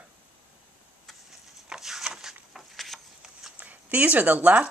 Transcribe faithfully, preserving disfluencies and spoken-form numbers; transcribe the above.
These are the